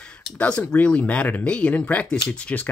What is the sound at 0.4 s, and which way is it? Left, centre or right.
Speech, centre.